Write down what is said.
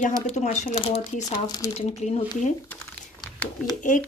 यहाँ पे तो माशाल्लाह बहुत ही साफ़, neat and clean होती है। तो ये एक।